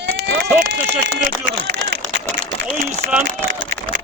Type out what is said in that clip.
Çok teşekkür ediyorum. O insan.